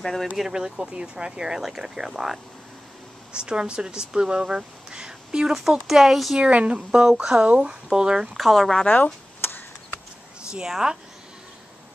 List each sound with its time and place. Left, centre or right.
0.0 s speech: centre
0.4 s speech: centre
3.3 s speech: centre
6.3 s speech: right
8.4 s speech: centre
8.8 s speech: left
9.4 s a sound: left
10.7 s speech: centre